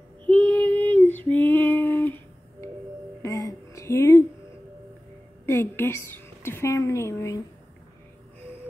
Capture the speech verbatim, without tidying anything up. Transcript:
Here's where the two, the guest, the family room.